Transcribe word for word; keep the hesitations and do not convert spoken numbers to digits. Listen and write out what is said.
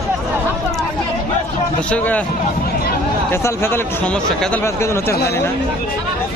দর্শক, কেসাল ফেসাল একটু সমস্যা, কেসাল ফেসাল কেমন হচ্ছে আমি জানি না।